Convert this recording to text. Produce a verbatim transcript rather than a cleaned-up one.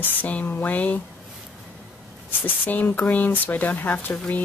The same way. It's the same green, so I don't have to